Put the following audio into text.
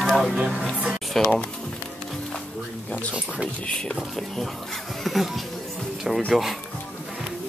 Film. Got some crazy shit up in here. There we go.